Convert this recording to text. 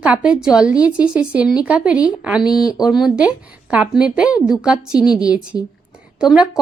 কাপের জল দিয়েছি সেই সেমনি কাপেরই আমি ওর মধ্যে কাপ মেপে 2 কাপ চিনি দিয়েছি। তোমরা।